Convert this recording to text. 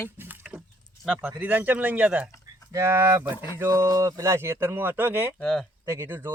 ના, ભત્રીજાને ચમ લઈને ગયા તા? ત્યાં ભત્રીજો પેલા ખેતરમાં હતો કે હા. તે કીધું.